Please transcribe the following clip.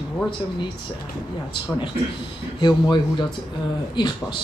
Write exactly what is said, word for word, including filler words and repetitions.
Je hoort hem niet. Uh, ja, het is gewoon echt heel mooi hoe dat uh, ingepast.